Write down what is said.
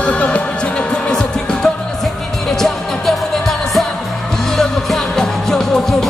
것도 모르지 내 품에서 뒹굴거리는 새끼들의 장난 때문에 나는 삶을 힘들어도 간다. 여보.